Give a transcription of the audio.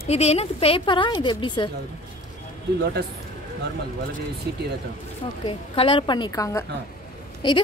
இது என்னது, பேப்பரா? இது எப்படி சார்? ಇದು ಲೋಟಸ್ ನಾರ್ಮಲ್, ಒಳಗೆ ಸೀಟ್ ಇರುತ್ತೆ. ஓகே, கலர் பண்ணிருக்காங்க. ಹಾಂ. இது?